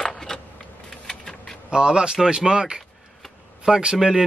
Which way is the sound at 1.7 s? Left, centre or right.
Right.